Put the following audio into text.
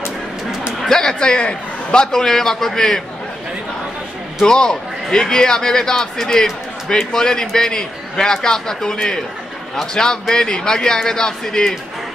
צריך לציין, בטורנירים הקודמים דרור הגיע מבית המפסידים והתמודד עם בני ולקח את הטורניר. עכשיו בני מגיע מבית המפסידים.